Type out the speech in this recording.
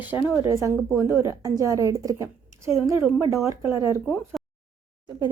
ஃப்ரெஷ்ஷான ஒரு சங்குப்பூ வந்து ஒரு 5-6 எடுத்திருக்கேன். ஸோ இது வந்து ரொம்ப டார்க் கலராக இருக்கும். ஸோ இப்போ.